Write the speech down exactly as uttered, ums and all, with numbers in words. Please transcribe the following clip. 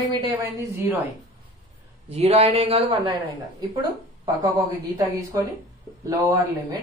Limit ఏమైంది? Zero అయింది. Zero అయినా ఏం కాదు, వన్ అయినా ఏం కాదు. ఇప్పుడు పక్కకు ఒక గీత గీసుకొని లోవర్ లిమిట్.